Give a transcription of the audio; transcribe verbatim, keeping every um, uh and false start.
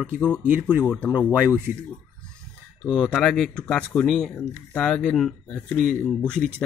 কী করবো, এর পরিবর্তে আমরা ওয়াই বসিয়ে দেবো। তো তার আগে একটু কাজ করে নিই, তার আগে অ্যাকচুয়ালি বসিয়ে দিচ্ছি।